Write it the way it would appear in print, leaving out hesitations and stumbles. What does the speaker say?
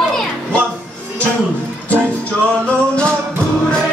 1 2 3 চলো না।